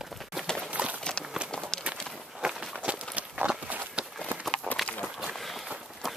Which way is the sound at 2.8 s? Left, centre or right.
Centre.